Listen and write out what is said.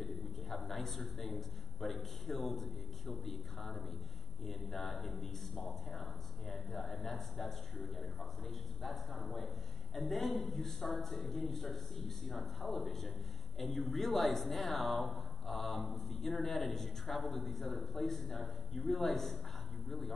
We could have nicer things, but it killed the economy in these small towns, and that's true again across the nation. So that's gone away. And then you start to see it on television, and you realize now with the internet and as you travel to these other places now, you realize you really